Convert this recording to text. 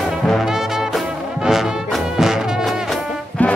(no speech)